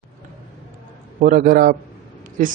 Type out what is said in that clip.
और अगर आप इस